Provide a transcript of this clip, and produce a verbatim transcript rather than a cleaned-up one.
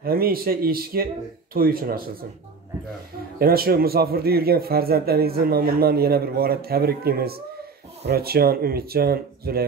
Hamisha eshigi to'y uchun ochilsin. Yana shu musofirda yurgan farzandlaringizni nomidan yana bir bora tabriklaymiz. Murodjon, Umidjon, Zulayho.